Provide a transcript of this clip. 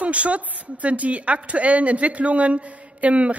Verfassungsschutz sind die aktuellen Entwicklungen im